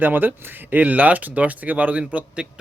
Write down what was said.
আমাদের এই লাস্ট 10 থেকে 12 দিন প্রত্যেকটা।